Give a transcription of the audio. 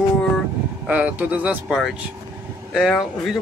Por todas as partes. É um vídeo.